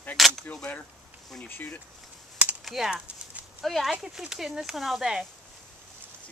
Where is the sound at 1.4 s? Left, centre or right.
Left.